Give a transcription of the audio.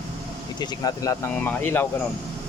I-check natin lahat ng mga ilaw, ganun.